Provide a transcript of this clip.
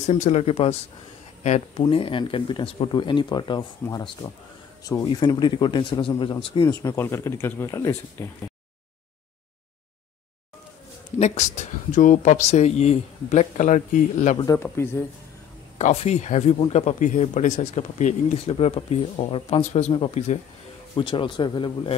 Same seller के पास at Pune and can be transport to any part of Maharashtra. So if anybody required, then seller number on screen, उसमें call करके details वगैरह ले सकते हैं। Next जो pups है, ये ब्लैक कलर की लैब्राडोर पपीज़ है। काफ़ी हैवी बोन का पपी है, बड़े साइज़ का पपी है, English Labrador puppy है और 5 फेज में पपीज़ है, which are also available.